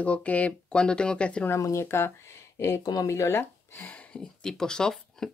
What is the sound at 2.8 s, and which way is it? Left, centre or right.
Speech, left.